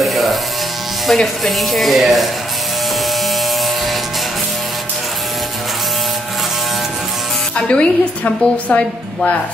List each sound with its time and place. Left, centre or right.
0.0 s electric shaver: centre
1.0 s speech: centre
7.5 s a woman's voice: left